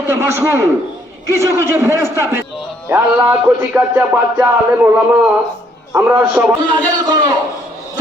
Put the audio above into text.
মশগুল, কিছু কিছু ফেরেশতা। আল্লাহ, কচি কাচ্চা বাচ্চা, আলেম ওলামা, আমরা সবাই নাযিল করো।